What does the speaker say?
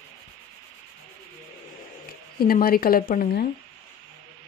இந்த மாதிரி கலர் பண்ணுங்கள்.